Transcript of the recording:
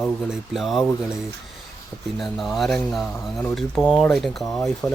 പ്ലാവുകൾ, പിന്നെ നാരങ്ങ, അങ്ങനെ ഒരുപാട് ഐറ്റം കായ്ഫലം.